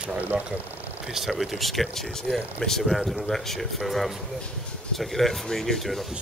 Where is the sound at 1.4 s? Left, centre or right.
Centre.